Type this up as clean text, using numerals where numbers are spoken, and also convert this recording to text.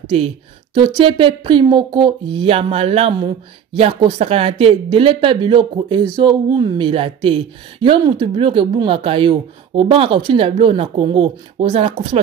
Te, totie mpe prix moko ya malamu ya kosakana te. Délai mpe biloko ezowumela te. Yo mutu biloko ebungaka yo, obangaka kotinda biloko na Congo, ozala.